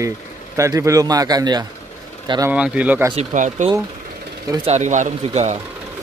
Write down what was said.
Tadi belum makan ya, karena memang di lokasi batu, terus cari warung juga.